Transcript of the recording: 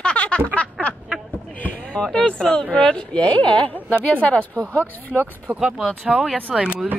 Du er sød, Fred. Ja, ja. Når vi har sat os på Hux Flux på Gråbrødre Torv, jeg sidder i modlys.